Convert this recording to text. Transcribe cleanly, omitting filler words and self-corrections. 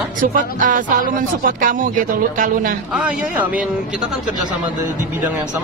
Support, selalu mensupport kamu gitu, Kak Luna. Ah iya, I mean, kita kan kerjasama di bidang yang sama.